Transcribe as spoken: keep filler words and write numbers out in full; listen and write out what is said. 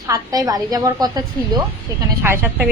সাতটায় বাড়ি যাওয়ার কথা ছিল, সেখানে সাড়ে সাতটা।